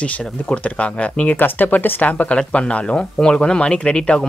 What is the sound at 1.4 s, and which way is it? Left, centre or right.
Speech, left.